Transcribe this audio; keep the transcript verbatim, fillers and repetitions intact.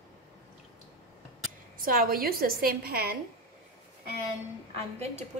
So I will use the same pan and I'm going to put